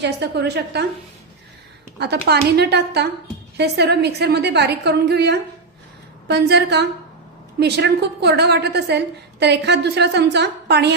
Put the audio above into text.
जास्त करू शकता. आता पाणी न टाकता हे सर्व मिक्सरमध्ये बारीक करून घेऊया. पण जर का मिश्रण खूप कोरडं वाटत असेल तर एखाद दुसरा चमचा पाणी.